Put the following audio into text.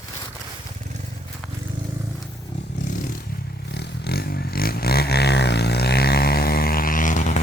(no speech)